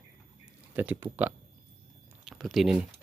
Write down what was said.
Kita dibuka seperti ini nih.